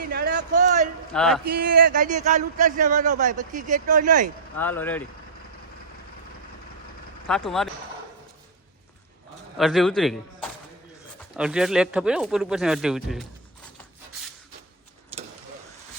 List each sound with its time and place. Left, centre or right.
0.0 s a sound: right
1.1 s speech: centre
1.5 s speech: right
4.5 s speech: centre
7.3 s speech: centre
9.6 s a man's voice: centre